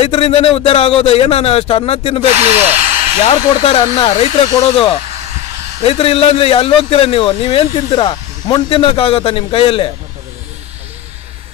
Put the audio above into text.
ರೈತರಿಂದನೇ ಉದ್ಧಾರ ಆಗೋದು. ಏನಾನ ಅಷ್ಟು ಅನ್ನ ತಿನ್ಬೇಕು ನೀವು. ಯಾರು ಕೊಡ್ತಾರೆ ಅನ್ನ? ರೈತರೇ ಕೊಡೋದು. ರೈತರು ಇಲ್ಲ ಅಂದ್ರೆ ಎಲ್ಲಿ ಹೋಗ್ತೀರಾ ನೀವು? ನೀವೇನು ತಿಂತೀರಾ? ಮಣ್ಣು ತಿನ್ನೋಕ್ಕಾಗತ್ತಾ ನಿಮ್ಮ ಕೈಯಲ್ಲಿ?